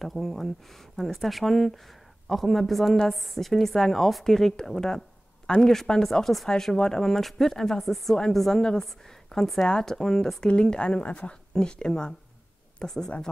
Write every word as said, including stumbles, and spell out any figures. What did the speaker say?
Und man ist da schon auch immer besonders, ich will nicht sagen aufgeregt oder angespannt ist auch das falsche Wort, aber man spürt einfach, es ist so ein besonderes Konzert und es gelingt einem einfach nicht immer. Das ist einfach.